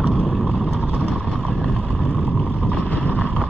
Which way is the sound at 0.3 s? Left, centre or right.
Centre.